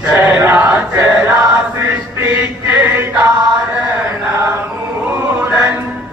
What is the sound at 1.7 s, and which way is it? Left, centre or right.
Chant, right.